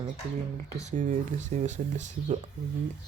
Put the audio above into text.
Unit ಸೇವೆಯಲ್ಲಿ ಸೇವೆ ಸಲ್ಲಿಸಿದ ಅವಧಿ.